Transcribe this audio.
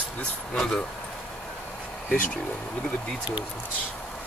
This is one of the history. Look at the details.